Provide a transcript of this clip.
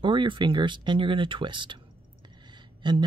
or your fingers, and you're going to twist. And